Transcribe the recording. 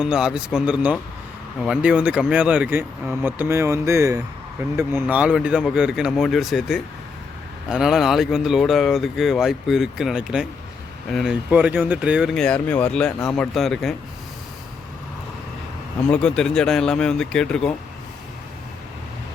வந்து ஆஃபீஸ்க்கு வந்திருந்தோம். வண்டி வந்து கம்மியாக தான் இருக்குது. மொத்தமே வந்து 2, 3, 4 வண்டி தான் பக்கம் இருக்குது நம்ம வண்டியோடு சேர்த்து. அதனால் நாளைக்கு வந்து லோட் ஆகிறதுக்கு வாய்ப்பு இருக்குதுன்னு நினைக்கிறேன். இப்போ வரைக்கும் வந்து டிரைவருங்க யாருமே வரல, நான் மட்டும் தான் இருக்கேன். நம்மளுக்கும் தெரிஞ்ச இடம் எல்லாமே வந்து கேட்டிருக்கோம்.